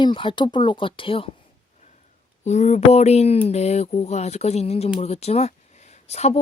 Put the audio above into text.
발톱 블록 같아요. 울버린 레고가 아직까지 있는지 모르겠지만.